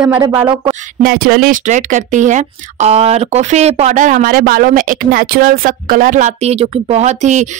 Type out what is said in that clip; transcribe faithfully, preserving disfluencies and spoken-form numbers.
हमारे बालों को नेचुरली स्ट्रेट करती है और कॉफ़ी पाउडर हमारे बालों में एक नेचुरल सा कलर लाती है जो कि बहुत ही।